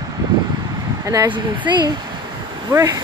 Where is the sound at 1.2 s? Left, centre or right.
Right.